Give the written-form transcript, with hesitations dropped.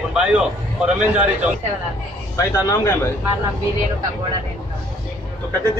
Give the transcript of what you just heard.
भाई हो, और रमेश जा रही। भाई, तार नाम काई भाई? मार नाम बी रेणुका, गोड़ा रेणुका। तो कते?